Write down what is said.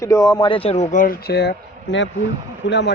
દવા મારીએ છીએ, રોગર છે ને ફૂલા.